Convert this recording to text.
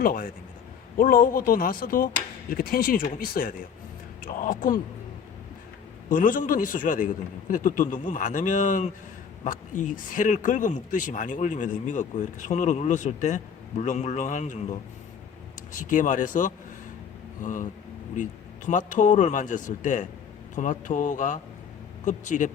올라와야 됩니다. 올라오고 또 나서도 이렇게 텐션이 조금 있어야 돼요. 조금 어느 정도는 있어줘야 되거든요. 근데 또 너무 많으면 막 이 새를 긁어 묶듯이 많이 올리면 의미가 없고요. 이렇게 손으로 눌렀을 때 물렁물렁한 정도. 쉽게 말해서 우리 토마토를 만졌을 때 토마토가 껍질에